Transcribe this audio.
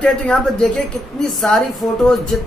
तो यहाँ पे देखिए कितनी सारी फोटोज।